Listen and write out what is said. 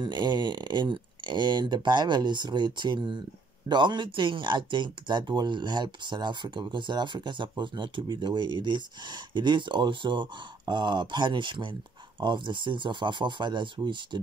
In the Bible is written, the only thing I think that will help South Africa, because South Africa is supposed not to be the way it is, it is also punishment of the sins of our forefathers, which the